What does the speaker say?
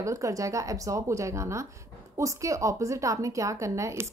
कर जाएगा, एब्जॉर्ब हो जाएगा ना, उसके ऑपोजिट आपने क्या करना है, इस।